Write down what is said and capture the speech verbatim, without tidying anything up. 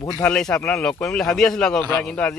বহুত ভাল লাগিছে আপোনাক লগ কৰিম বুলি ভাবি আছিলোঁ আগৰ পৰা, কিন্তু আজি।